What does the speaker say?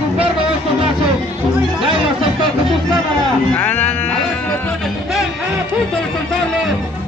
Un perro de estos lazos. Ya lo soltó Jesús Cámara. No. A ver si lo puede quitar. A punto de soltarlo.